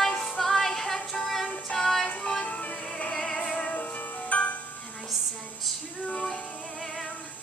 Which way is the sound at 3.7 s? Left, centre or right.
Left.